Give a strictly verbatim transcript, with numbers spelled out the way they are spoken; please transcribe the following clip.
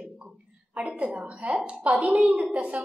இருக்கும். அடுத்ததாக பதினைந்து தசம்.